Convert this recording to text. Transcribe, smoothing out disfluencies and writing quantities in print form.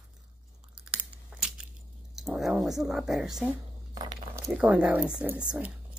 Oh, that one was a lot better, see? Keep going that way instead of this way.